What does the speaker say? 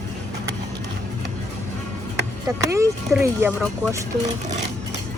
Такий 3 євро коштує.